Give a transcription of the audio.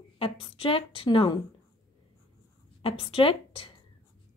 Abstract noun. Abstract.